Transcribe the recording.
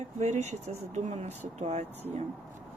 Як вирішиться задумана ситуація?